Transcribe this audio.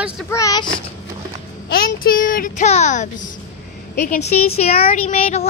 The breast into the tubs. You can see she already made a